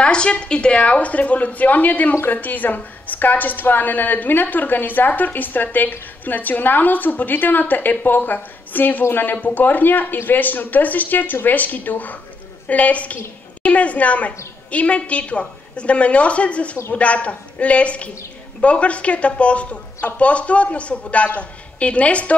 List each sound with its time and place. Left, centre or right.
0.0 s a woman's voice: centre